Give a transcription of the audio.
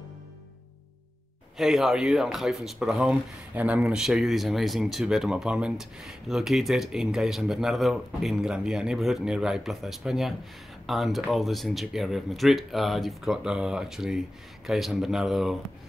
Hey, how are you? I'm Javi from Spotahome, and I'm going to show you this amazing two-bedroom apartment located in Calle San Bernardo in Gran Vía neighborhood, nearby Plaza España and all the centric area of Madrid. You've got actually Calle San Bernardo.